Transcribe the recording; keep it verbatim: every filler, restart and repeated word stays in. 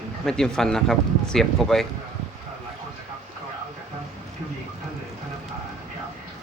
ไม้จิ้มฟันนะครับ เสียบเข้าไป